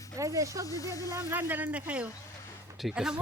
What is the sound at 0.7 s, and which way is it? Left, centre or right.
Speech, left.